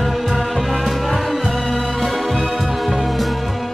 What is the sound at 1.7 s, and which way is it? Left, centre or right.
Music, centre.